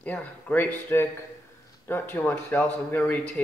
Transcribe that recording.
Yeah, great stick. Not too much else. I'm gonna read.